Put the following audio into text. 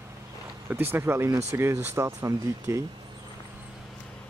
Het is nog wel in een serieuze staat van decay.